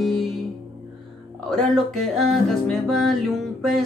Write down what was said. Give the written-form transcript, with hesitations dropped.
Ahora lo que hagas me vale un peso.